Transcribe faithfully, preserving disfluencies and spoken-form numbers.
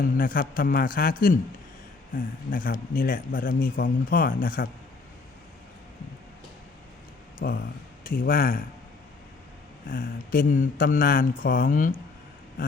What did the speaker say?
นะครับทำมาค้าขึ้น นะครับนี่แหละบารมีของหลวงพ่อนะครับ ก็ถือว่า เป็นตำนานของ